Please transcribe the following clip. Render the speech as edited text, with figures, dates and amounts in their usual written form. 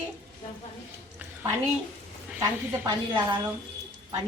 পানি টাঙ্কিতে পানি লাগালাম। পানি।